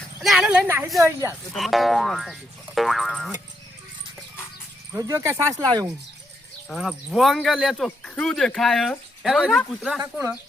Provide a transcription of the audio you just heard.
એટલે આને લઈને નાહી જવાય યાર. જોજો કે સાસ લાવ્યો હું. હા, ભોંગ લે, ચોખ્ખું દેખાય હે. હેલો, કૂતરા. કોણ?